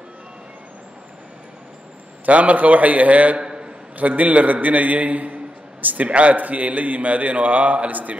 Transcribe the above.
Taa marka waxay ahayd radin la radinayey istibcaadkii ay la yimaadeen oo ahaa.